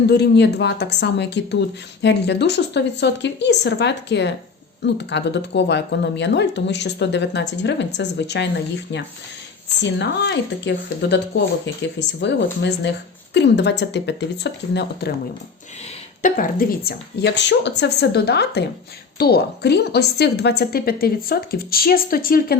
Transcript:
Дорівнює 2, так само, як і тут. Гель для душу 100% і серветки, ну, така додаткова економія 0, тому що 119 гривень – це звичайна їхня ціна, і таких додаткових якихось вигод ми з них, крім 25%, не отримуємо. Тепер дивіться, якщо оце все додати, то крім ось цих 25%, чисто тільки